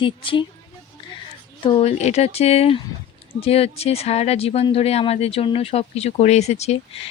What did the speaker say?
দিচ্ছি। তো এটা হচ্ছে যে হচ্ছে সারাটা জীবন ধরে আমাদের জন্য সব কিছু করে এসেছে।